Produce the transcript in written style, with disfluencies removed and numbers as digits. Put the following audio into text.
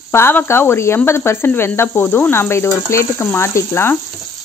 பாவக்காய் ஒரு 80% வெந்தால் போதும். நம்ம இதை ஒரு பிளேட்டுக்கு மாற்றிக்கலாம்.